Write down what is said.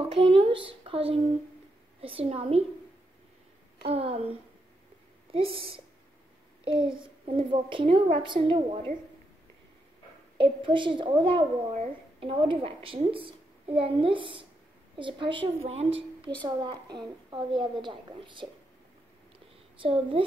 Volcanoes causing a tsunami. This is when the volcano erupts underwater. It pushes all that water in all directions. And then this is a part of land. You saw that in all the other diagrams too. So this